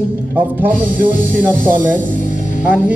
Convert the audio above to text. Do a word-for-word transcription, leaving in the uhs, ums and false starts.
Of Thomas Jones Synod College, and he.